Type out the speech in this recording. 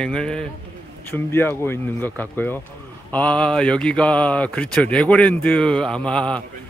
을 준비하고 있는 것 같고요. 아, 여기가 그렇죠. 레고랜드 아마.